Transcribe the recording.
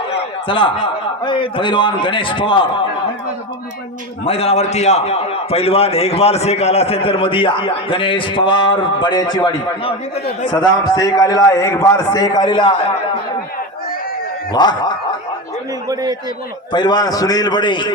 चला, पैलवान गणेश पवार मैदानावरती या. पैलवान एकबाल शेख आला असेल तर मध्ये या. गणेश पवार, बड्याची वाडी. सदाम शेख आलेला, एकबाल शेख आलेला. वा, पैलवान सुनील बडे.